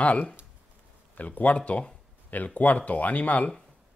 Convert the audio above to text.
El cuarto animal.